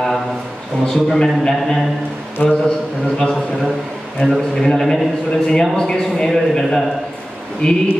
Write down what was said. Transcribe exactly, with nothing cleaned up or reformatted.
Como Superman, Batman, todas esas, esas cosas, ¿verdad? Es lo que se le viene a la mente. Solo enseñamos que es un héroe de verdad. Y